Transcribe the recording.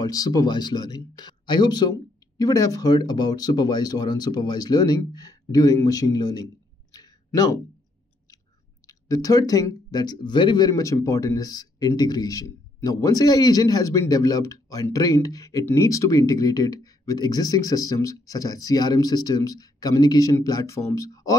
Supervised learning. I hope so. You would have heard about supervised or unsupervised learning during machine learning. Now, the third thing that's very, very much important is integration. Now, once AI agent has been developed and trained, it needs to be integrated with existing systems such as CRM systems, communication platforms, or